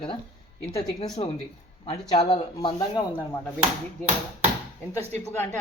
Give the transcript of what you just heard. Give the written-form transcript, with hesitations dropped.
కదా, ఇంత థిక్నెస్లో ఉంది, అంటే చాలా మందంగా ఉందన్నమాట. బేసిక్లీ దీనివల్ల ఎంత స్టిఫ్గా అంటే.